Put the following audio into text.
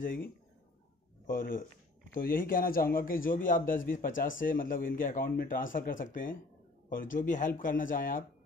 जाएगी। और तो यही कहना चाहूँगा कि जो भी आप 10, 20, 50 से मतलब इनके अकाउंट में ट्रांसफ़र कर सकते हैं और जो भी हेल्प करना चाहें आप।